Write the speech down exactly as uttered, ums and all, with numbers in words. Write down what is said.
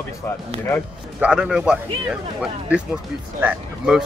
Fan, you know? So I don't know about you, yeah, but this must be like the most.